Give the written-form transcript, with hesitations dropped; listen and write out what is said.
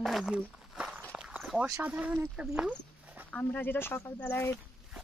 View অসাধারণ একটা view. আমরা যেটা সকালবেলায়।